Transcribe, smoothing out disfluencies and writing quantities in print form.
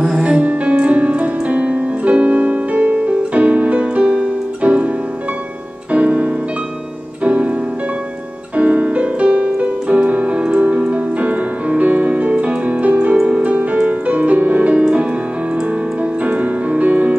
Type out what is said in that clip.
(no speech)